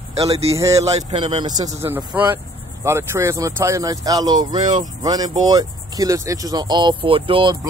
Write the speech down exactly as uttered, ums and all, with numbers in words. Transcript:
L E D headlights, panoramic sensors in the front. A lot of treads on the tire, nice alloy rims, running board, keyless entrance on all four doors.